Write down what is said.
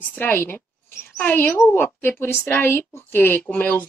Extrair, né? Aí eu optei por extrair, porque como é os